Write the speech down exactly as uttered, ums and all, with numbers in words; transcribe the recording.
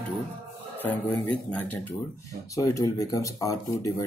If I am going with magnitude, so it will becomes R two divided.